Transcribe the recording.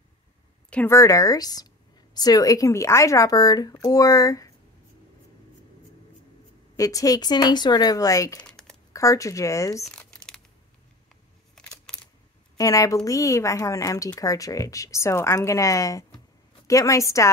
converters. So it can be eyedroppered, or it takes any sort of like cartridges. And I believe I have an empty cartridge. So I'm gonna get my stuff.